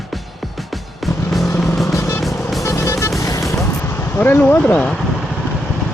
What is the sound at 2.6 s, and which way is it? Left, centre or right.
Music, left.